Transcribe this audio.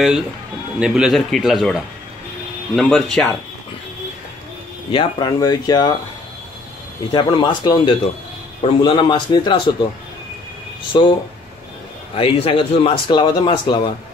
Nebuliser किटला जोडा. Number 4, या प्राणवायूच्या इथे आपण मास्क लावून देतो, पण मुलांना मास्कने त्रास होतो. सो आई जी सांगत असेल मास्क लावा तर मास्क लावा.